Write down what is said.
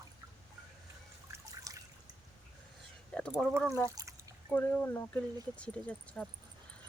এত বড় বড় নখ করেও নখের লেগে ছিঁড়ে যাচ্ছে।